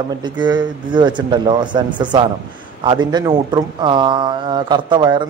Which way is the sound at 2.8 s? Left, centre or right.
Centre.